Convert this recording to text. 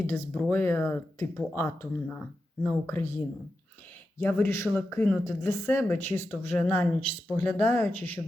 Зброя типу атомна на Україну. Я вирішила кинути для себе, чисто вже на ніч споглядаючи, щоб